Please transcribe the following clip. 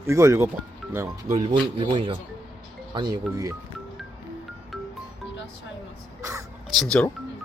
이거 읽어봐. 나영아, 너 일본이잖아. 아니, 이거 위에. いらっしゃいませ. 진짜로?